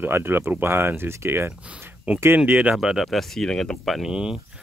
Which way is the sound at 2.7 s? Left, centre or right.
Centre.